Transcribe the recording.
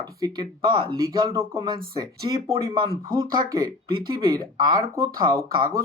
Certificate বা legal ডকুমেন্টসে যে পরিমাণ ভুল থাকে, পৃথিবীর আর কোথাও কাগজ।